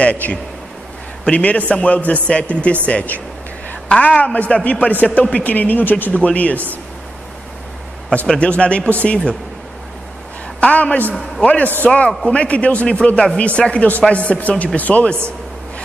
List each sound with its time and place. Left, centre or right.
0.0 s a man's voice: left
8.4 s speech: left
10.6 s speech: left